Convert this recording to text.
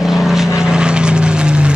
(no speech)